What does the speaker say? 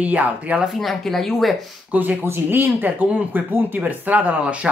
Gli altri. Alla fine anche la Juve così e così, l'Inter comunque punti per strada l'ha lasciata.